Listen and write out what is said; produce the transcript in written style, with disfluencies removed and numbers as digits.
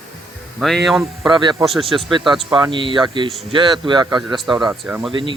No i on prawie poszedł się spytać pani jakiejś, gdzie tu jakaś restauracja. Ja mówię,